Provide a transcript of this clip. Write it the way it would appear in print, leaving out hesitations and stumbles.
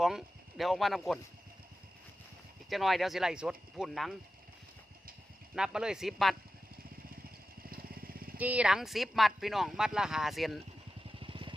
ของเดี๋ยวออกมานำก้น อีกจักหน่อยเดี๋ยวสิไลฟ์สด พุ้นหนัง นับมาเลย 10 มัด จี่หนัง 10 มัดพี่น้อง มัดละ 5 เส้น